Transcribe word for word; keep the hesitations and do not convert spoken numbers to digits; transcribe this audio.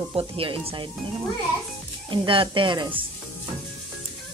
To put here inside. In the terrace.